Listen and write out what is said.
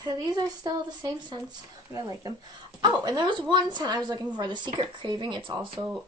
So these are still the same scents, but I like them. Oh, and there was one scent I was looking for, the Secret Craving. It's also